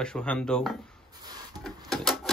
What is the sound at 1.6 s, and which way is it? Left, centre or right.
Printer, centre.